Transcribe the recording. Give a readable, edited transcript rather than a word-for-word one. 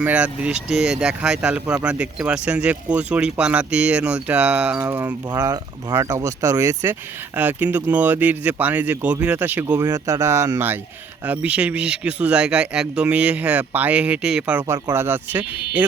ক্যামেরার দৃষ্টি দেখায় তাহলে পর আপনারা দেখতে পাচ্ছেন যে কচুরি পানাতে নদীটা ভরাট অবস্থা রয়েছে, কিন্তু নদীর যে পানির যে গভীরতা সে গভীরতাটা নাই। বিশেষ বিশেষ কিছু জায়গায় একদমই পায়ে হেঁটে এপার ওপার করা যাচ্ছে।